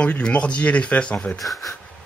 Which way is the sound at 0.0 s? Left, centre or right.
Left.